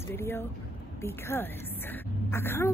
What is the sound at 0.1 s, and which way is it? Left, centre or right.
Speech, centre.